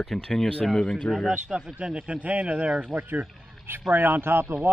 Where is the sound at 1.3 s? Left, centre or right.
Centre; by 4.6 s right.